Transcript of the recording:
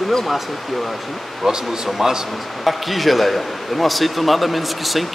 Do meu máximo aqui, eu acho, né? Próximo do seu máximo? Aqui, geleia, eu não aceito nada menos que 100